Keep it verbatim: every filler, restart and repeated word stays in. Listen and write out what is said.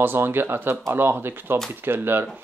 Ramazonga atab alohida kitob bitganlar.